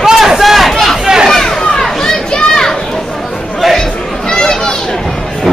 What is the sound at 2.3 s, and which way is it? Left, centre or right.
Children playing, left.